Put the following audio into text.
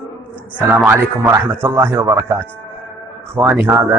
السلام عليكم ورحمة الله وبركاته. اخواني، هذا.